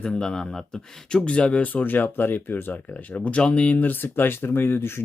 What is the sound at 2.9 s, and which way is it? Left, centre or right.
Speech, left.